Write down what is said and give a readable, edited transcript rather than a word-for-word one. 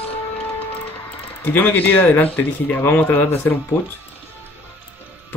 Que yo me quería ir adelante, dije ya, vamos a tratar de hacer un push.